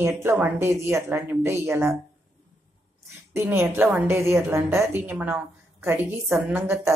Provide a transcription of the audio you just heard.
ఎట్లా వండేది అట్లా అంటే ఎలా దీన్ని ఎట్లా వండేది అట్లా అంటే దీన్ని మనం కడిగి సన్నంగా.